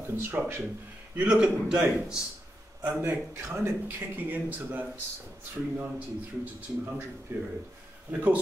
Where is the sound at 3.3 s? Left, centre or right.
Right.